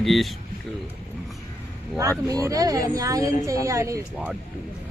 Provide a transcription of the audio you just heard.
East మాకు మీరే న్యాయం చేయాలి. వార్డు.